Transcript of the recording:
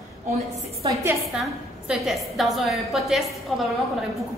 C'est un test, hein? C'est un test. Dans un pas test, probablement qu'on aurait beaucoup